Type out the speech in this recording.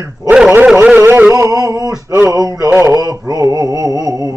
Faust una.